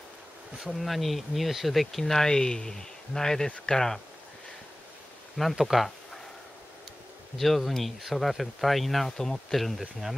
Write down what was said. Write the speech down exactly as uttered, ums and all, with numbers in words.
そんなに入手できない苗ですから、なんとか上手に育てたいなと思ってるんですがね。